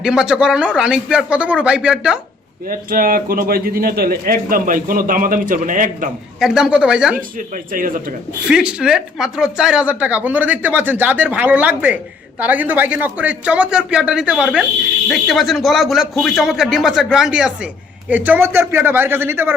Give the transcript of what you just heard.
ডিম বাচ্চা করানো রানিং পেয়ার। কত বড় ভাই পেয়ারটা? পেয়ারটা কোনো ভাই যদি না তাহলে একদম ভাই, কোনো দামাদামি চলবে না, একদম। একদম কত ভাইজান? ফিক্সড রেট ভাই 4000 টাকা। ফিক্সড রেট মাত্র 4000 টাকা। বন্ধুরা দেখতে পাচ্ছেন, যাদের ভালো লাগবে তারা কিন্তু বাইকে নক করে এই চমৎকার পেয়ারটা নিতে পারবেন। দেখতে পাচ্ছেন গলাগুলো খুবই চমৎকার, ডিম বাচ্চা গ্যারান্টি আছে। এই চমৎকার পেয়ারটা ভাইয়ের কাছে নিতে পারবেন।